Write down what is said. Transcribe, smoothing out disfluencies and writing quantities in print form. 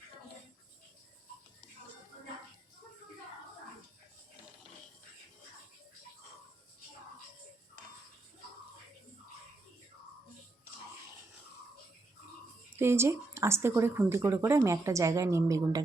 তো এই যে আস্তে করে খুন্তি করে করে আমি একটা জায়গায় নিম বেগুনটা।